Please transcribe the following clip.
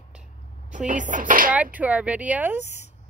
Please subscribe to our videos.